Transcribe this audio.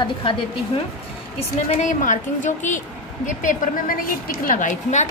दिखा देती हूँ। इसमें मैंने ये मार्किंग जो कि ये पेपर में मैंने ये टिक लगाई थी, मैं।